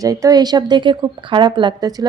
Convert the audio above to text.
যায়। তো এইসব দেখে খুব খারাপ লাগতেছিল।